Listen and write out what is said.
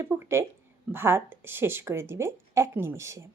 ফুটে ভাত শেষ করে দিবে এক নিমিষে।